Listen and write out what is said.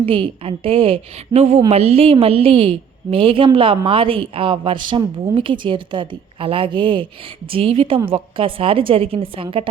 అంటే నువ్వు మళ్ళీ మళ్ళీ మేఘంలా మారి ఆ వర్షం భూమికి చేరుతుంది. అలాగే జీవితం ఒక్కసారి జరిగిన సంఘటన.